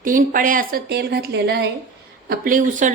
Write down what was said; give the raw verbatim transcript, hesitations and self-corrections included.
तीन पळ्या असं तेल घातलेलं आहे. आपली उसळ.